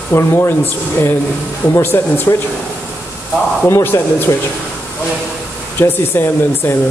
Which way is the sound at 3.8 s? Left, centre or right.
Left.